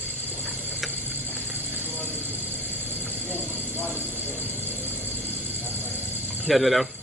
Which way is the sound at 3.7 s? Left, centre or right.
Right.